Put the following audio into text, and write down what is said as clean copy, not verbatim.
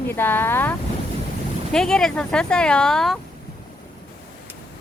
입니다. 대결에서 졌어요.